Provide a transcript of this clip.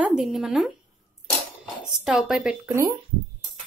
దీన్ని మనం స్టవ్ పై పెట్టుకుని.